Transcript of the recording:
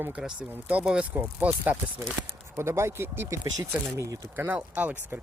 Красивому, то обов'язково поставте свої вподобайки і підпишіться на мій YouTube канал Алекс.